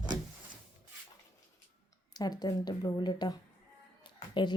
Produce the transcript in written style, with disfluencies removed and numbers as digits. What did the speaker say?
അടുത്ത് വന്നിട്ട് ബ്ലൂവിൽ കേട്ടോ.